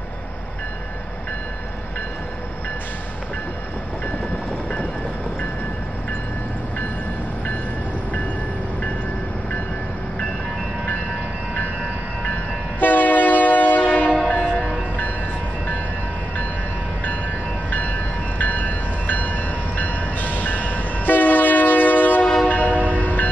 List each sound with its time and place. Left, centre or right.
12.8 s train: left
13.8 s train horn: left
17.6 s train: left
22.5 s train horn: left